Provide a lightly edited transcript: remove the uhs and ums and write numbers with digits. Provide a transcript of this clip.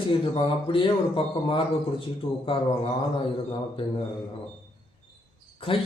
இருப்பாங்க. அப்படியே ஒரு பக்கம் மார்பை பிடிச்சிக்கிட்டு உட்காருவாங்க. ஆணாக இருந்தாலும் பெண்ணாக இருந்தாலும். கை.